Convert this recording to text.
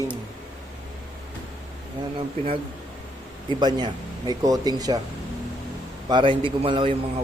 Yan ang pinag-iba niya. May coating siya para hindi gumalaw yung mga